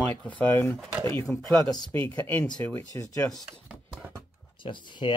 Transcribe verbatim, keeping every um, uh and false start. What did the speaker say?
Microphone that you can plug a speaker into, which is just, just here.